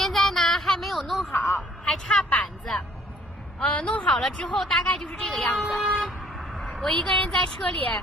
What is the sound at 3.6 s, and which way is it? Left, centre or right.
Speech, left.